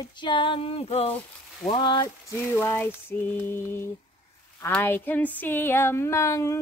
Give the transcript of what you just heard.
Jungle, what do I see? I can see a monkey.